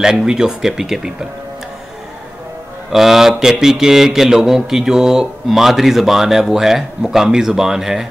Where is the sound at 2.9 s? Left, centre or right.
Centre.